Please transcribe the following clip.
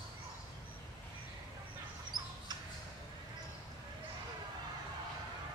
(no speech)